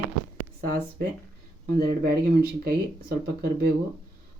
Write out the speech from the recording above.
ಸಾಸಿವೆ, ಒಂದೆರಡು ಬ್ಯಾಡಗಿ ಮೆಣಸಿನ್ಕಾಯಿ, ಸ್ವಲ್ಪ ಕರಿಬೇವು.